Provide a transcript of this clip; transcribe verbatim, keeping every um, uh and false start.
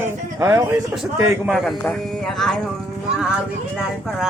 Ay, okay na basta't kayo kumakanta. Eh, ang ayaw mga awit na para.